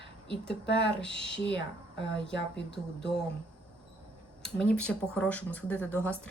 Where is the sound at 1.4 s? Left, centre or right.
Left.